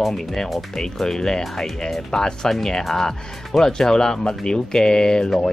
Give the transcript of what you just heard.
方面咧，我俾佢咧係8分嘅嚇。好啦，最後啦，物料嘅內。